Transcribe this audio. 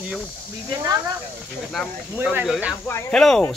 Bí Việt Nam đó. Bí Việt Nam. Hello.